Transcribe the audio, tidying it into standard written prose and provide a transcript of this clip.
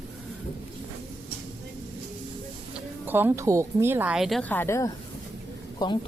ของถูกมีหลายเด้อค่ะเด้อ ของ